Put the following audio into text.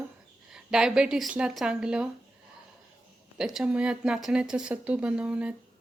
डायबेटीसला चांगलं. त्याच्यामुळे नाचण्याचं सत्तू बनवण्यात.